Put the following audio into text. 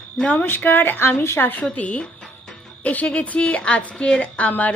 নমস্কার, আমি শাশ্বতী। এসে গেছি আজকের আমার।